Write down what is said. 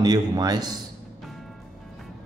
Nervo mais.